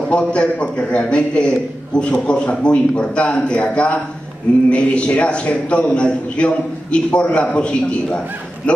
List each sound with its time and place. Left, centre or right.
0.1 s a man's voice: left